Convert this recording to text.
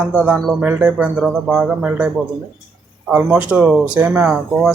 అంతా దాంట్లో మెల్ట్ అయిపోయిన తర్వాత బాగా మెల్ట్ అయిపోతుంది. ఆల్మోస్ట్ సేమియా కోవా.